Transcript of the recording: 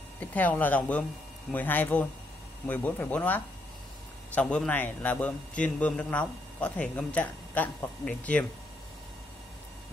Tiếp theo là dòng bơm 12V 14,4W. Dòng bơm này là bơm chuyên bơm nước nóng, có thể ngâm cạn, cạn hoặc để chìm.